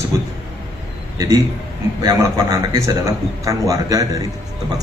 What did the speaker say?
Tersebut. Jadi yang melakukan anarkis adalah bukan warga dari tempat.